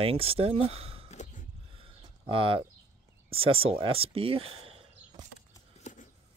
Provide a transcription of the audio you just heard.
Langston, Cecil Espy.